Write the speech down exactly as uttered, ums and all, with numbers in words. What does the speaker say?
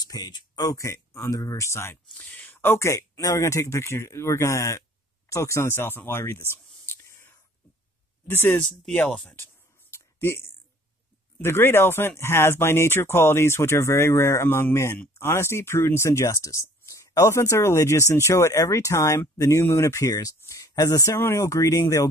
Page. Okay, on the reverse side. Okay, now we're gonna take a picture. We're gonna focus on this elephant while I read this. This is the elephant. The, the great elephant has by nature qualities which are very rare among men: honesty, prudence, and justice. Elephants are religious and show it every time the new moon appears. As a ceremonial greeting, they will